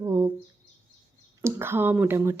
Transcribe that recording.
তো খাওয়া মোটামুটি।